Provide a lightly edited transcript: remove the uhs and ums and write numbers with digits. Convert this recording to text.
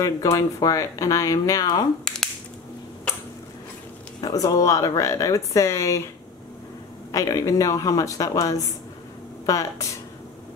Going for it, and I am now, that was a lot of red. I would say, I don't even know how much that was, but